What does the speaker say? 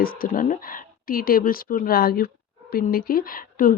వేస్తున్నాను. Tea table spoon రాగి పిండికి 2.